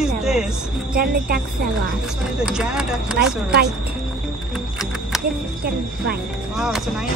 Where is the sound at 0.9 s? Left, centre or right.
Right.